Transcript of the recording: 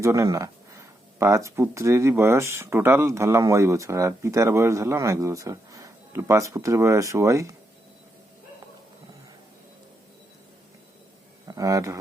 একজনের না, পাঁচ পুত্রেরই বয়স টোটাল ধরলাম ওয়াই বছর, আর পিতার বয়স ধরলাম 1 বছর। পাঁচ পুত্রের বয়স ওয়াই আর।